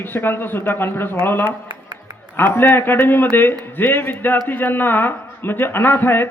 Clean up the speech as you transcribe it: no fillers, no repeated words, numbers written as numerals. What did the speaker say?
शिक्षकांचा सुद्धा कॉन्फिडन्स वाढवला. आपल्या अकॅडमीमध्ये जे विद्यार्थी ज्यांना म्हणजे अनाथ आहेत.